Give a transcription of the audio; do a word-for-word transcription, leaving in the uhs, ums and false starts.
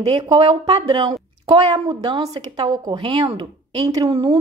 Qual é o padrão, qual é a mudança que está ocorrendo entre um número.